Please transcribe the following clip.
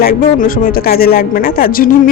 লাগবে, অন্য সময় তো কাজে লাগবে না, তার জন্য আমি।